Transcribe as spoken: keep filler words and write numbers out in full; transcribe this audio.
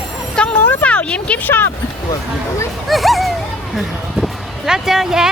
ตรงนู้นหรือเปล่ายิ้ม gift shop แล้วเจอแยะ